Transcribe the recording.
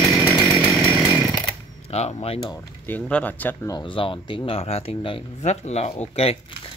Đó, máy nổ tiếng rất là chất, nổ giòn, tiếng nào ra tiếng đấy, rất là ok.